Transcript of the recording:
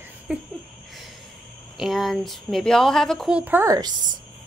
And maybe I'll have a cool purse.